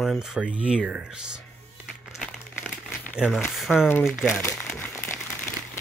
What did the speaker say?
For years. And I finally got it.